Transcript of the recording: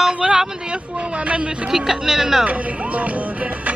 What happened to your phone? Why my music keep cutting in and out?